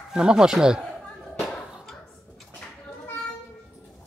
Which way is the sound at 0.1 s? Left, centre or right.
Centre.